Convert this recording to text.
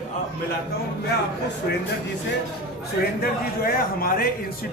मिलाता हूँ मैं आपको सुरेंद्र जी से। सुरेंद्र जी जो है हमारे इंस्टीट्यूट।